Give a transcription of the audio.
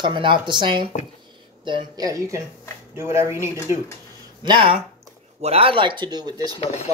coming out the same, then yeah, you can do whatever you need to do. Now, what I like to do with this motherfucker.